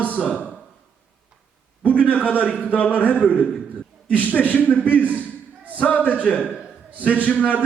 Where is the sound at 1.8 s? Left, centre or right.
Left.